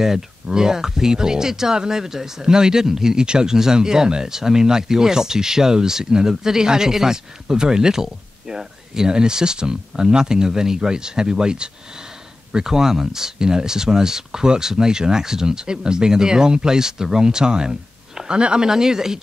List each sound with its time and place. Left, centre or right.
0.0 s speech: centre